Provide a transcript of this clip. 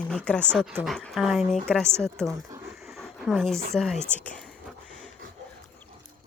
Мій красотун, ай, мій красотун, мій зайчик.